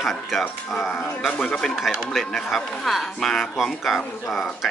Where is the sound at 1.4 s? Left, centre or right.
Centre.